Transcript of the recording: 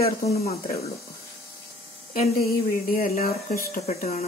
ചേർത്തൊന്നും മാത്രമേ ഉള്ളൂ. എന്റെ ഈ വീഡിയോ എല്ലാവർക്കും ഇഷ്ടപ്പെട്ട് കാണും.